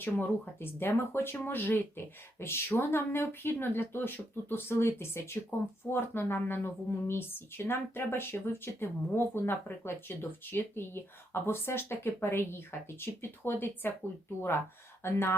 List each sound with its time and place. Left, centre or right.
0.0 s speech: left
15.0 s speech: left